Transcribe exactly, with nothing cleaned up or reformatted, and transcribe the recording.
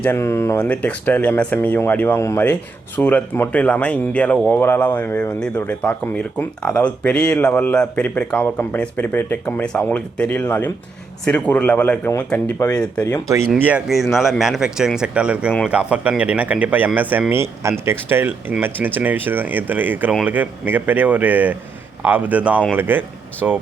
Region வந்து textile, MSME இவங்க அடி வாங்கும் மாதிரி சூரத் மட்டும் இல்லாமல் இந்தியாவில் ஓவராலாக வந்து இதோடைய தாக்கம் இருக்கும். அதாவது பெரிய லெவலில் பெரிய பெரிய கார் கம்பெனிஸ், பெரிய பெரிய டெக் கம்பெனிஸ் அவங்களுக்கு தெரியலனாலும் சிறு குறு லெவலில் இருக்கிறவங்க கண்டிப்பாகவே இது தெரியும். ஸோ இந்தியாவுக்கு இதனால மேனுஃபேக்சரிங் செக்டரில் இருக்கிறவங்களுக்கு அஃபெக்டான்னு கேட்டிங்கன்னா, கண்டிப்பாக எம்எஸ்எம்இ அந்த டெக்ஸ்டைல் இந்த மாதிரி சின்ன சின்ன விஷயம் இதில் இருக்கிறவங்களுக்கு மிகப்பெரிய ஒரு ஆபத்து தான் அவங்களுக்கு. ஸோ.